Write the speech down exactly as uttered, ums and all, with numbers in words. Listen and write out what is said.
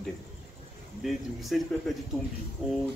Nde diwisedi pɛpɛ di tombi o.